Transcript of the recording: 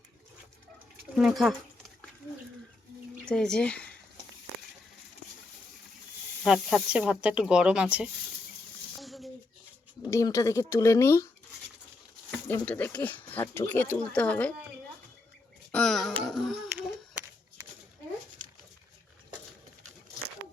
নে খা। তো এই যে ভাত খাচ্ছে, ভাতটা একটু গরম আছে। ডিমটা দেখি তুলে নিই, ডিমটা দেখি হাত ঢুকিয়ে তুলতে হবে।